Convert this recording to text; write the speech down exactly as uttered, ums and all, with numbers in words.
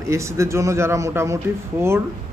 এসসিদের জন্য যারা মোটামুটি ফোর।